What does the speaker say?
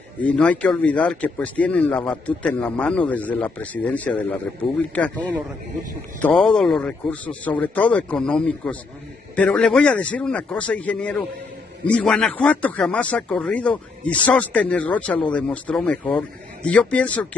Y no hay que olvidar que pues tienen la batuta en la mano desde la presidencia de la República. Todos los recursos. Todos los recursos, sobre todo económicos. Pero le voy a decir una cosa, ingeniero. Mi Guanajuato jamás ha corrido y Sóstenes Rocha lo demostró mejor. Y yo pienso que